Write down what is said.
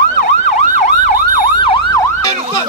(no speech)